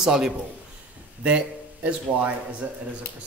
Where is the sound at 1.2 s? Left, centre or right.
Right.